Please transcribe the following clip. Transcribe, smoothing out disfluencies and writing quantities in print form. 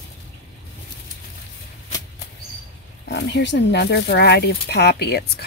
Here's another variety of poppy. It's